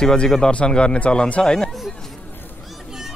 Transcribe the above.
शिवजीको दर्शन गर्ने चलन छ हैन।